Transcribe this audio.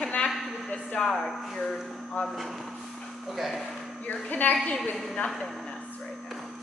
Connect with this dog, you're Okay. You're connected with nothingness right now.